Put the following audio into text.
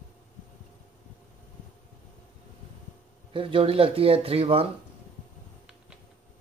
फिर जोड़ी लगती है 3 1।